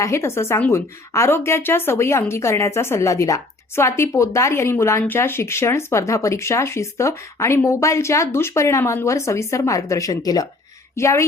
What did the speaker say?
आहेत असं सांगून आरोग्याच्या सवयी अंगीकारण्याचा सल्ला दिला. स्वाती पोद्दार यांनी मुलांच्या शिक्षण, स्पर्धा परीक्षा, शिस्त आणि मोबाईलच्या दुष्परिणामांवर सविस्तर मार्गदर्शन केलं. यावेळी.